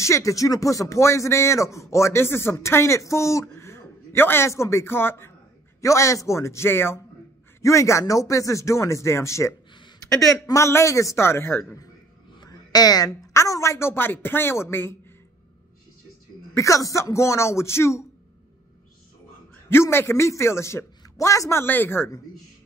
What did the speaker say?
Shit that you done put some poison in, or this is some tainted food, your ass gonna be caught. Your ass going to jail. You ain't got no business doing this damn shit. And then my leg has started hurting. And I don't like nobody playing with me because of something going on with you. You making me feel the shit. Why is my leg hurting?